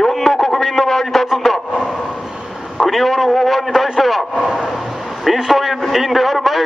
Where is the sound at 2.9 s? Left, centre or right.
Centre.